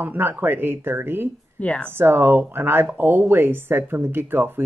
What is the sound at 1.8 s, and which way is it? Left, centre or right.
Speech, right.